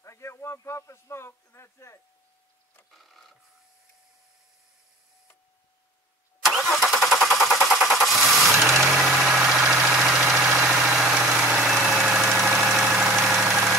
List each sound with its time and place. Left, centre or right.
0.0 s a sound: left
2.9 s printer: centre
6.4 s engine starting: centre
9.1 s vehicle: centre
11.7 s engine: centre